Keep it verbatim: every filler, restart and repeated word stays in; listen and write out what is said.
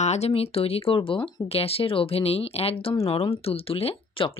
আজ আমি তৈরি করব গ্যাসের ওভেনেই একদম নরম তুলতুলে চকলেট।